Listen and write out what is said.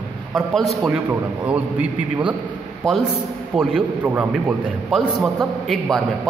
और pulse polio programme, और BPP मतलब pulse polio programme भी बोलते हैं। पल्स मतलब एक बार में।